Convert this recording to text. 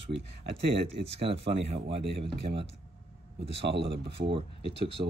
Sweet. I tell you, it's kind of funny why they haven't come out with this all leather before. It took so